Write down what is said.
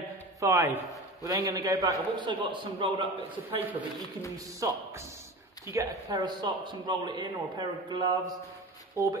5. We're then going to go back. I've also got some rolled up bits of paper, but you can use socks. If you get a pair of socks and roll it in, or a pair of gloves, or